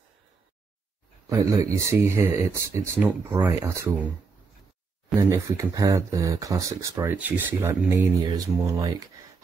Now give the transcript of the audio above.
Like, look, you see here, it's not bright at all. And then if we compare the classic sprites, you see like Mania is more like